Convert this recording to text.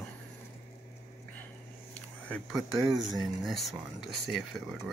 I put those in this one to see if it would work.